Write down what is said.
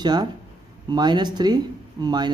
4 -3 -।